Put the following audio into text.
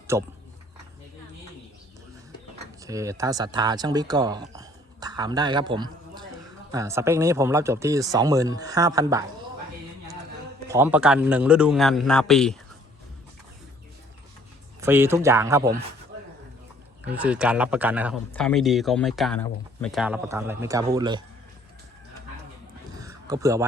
จบ โอเค ถ้าศรัทธาช่างบิ๊กก็ ถามได้ครับผม สเปคนี้ผมรับจบที่ 25,000 บาท พร้อมประกัน1ฤดูงานนาปี ฟรีทุกอย่างครับผม นี่คือการรับประกันนะครับผม ถ้าไม่ดีก็ไม่กล้านะครับผม ไม่กล้ารับประกันอะไรไม่กล้าพูดเลย ก็เผื่อไว้